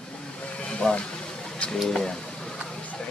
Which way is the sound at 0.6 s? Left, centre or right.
Left.